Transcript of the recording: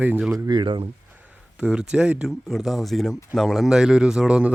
റേഞ്ചുള്ളൊരു വീടാണ്. തീർച്ചയായിട്ടും ഇവിടെ താമസിക്കണം. നമ്മളെന്തായാലും ഒരു ദിവസം ഇവിടെ വന്ന്.